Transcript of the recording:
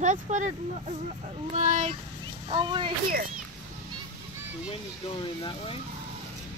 Let's put it like over here. The wind is going that way.